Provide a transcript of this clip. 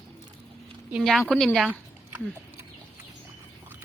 อิ่มยังคุณอิ่มยัง